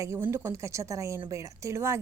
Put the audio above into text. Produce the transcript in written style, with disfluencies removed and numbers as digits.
ಒಂದಕ್ಕೊಂದು ಕಚ್ಚಾ ಥರ ಏನು ಬೇಡ, ತೆಳುವಾಗಿ.